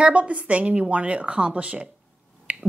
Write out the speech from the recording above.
Care about this thing and you want to accomplish it.